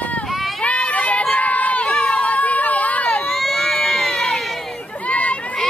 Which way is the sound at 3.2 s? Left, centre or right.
Centre.